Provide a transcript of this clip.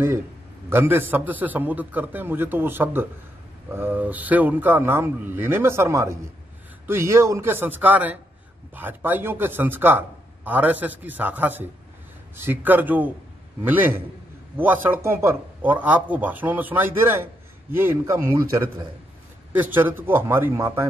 गंदे शब्द से संबोधित करते हैं। मुझे तो वो शब्द से उनका नाम लेने में शर्म आ रही है। तो ये उनके संस्कार हैं। भाजपाइयों के संस्कार आरएसएस की शाखा से सीखकर जो मिले हैं वो आज सड़कों पर और आपको भाषणों में सुनाई दे रहे हैं। ये इनका मूल चरित्र है। इस चरित्र को हमारी माताएं।